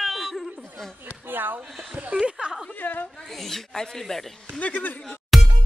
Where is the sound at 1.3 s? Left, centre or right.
Right.